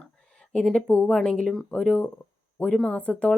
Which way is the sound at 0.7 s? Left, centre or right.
Left.